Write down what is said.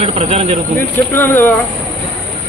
ప్రచారం జరుగుతుంది. నేను చెప్పినాను కదా.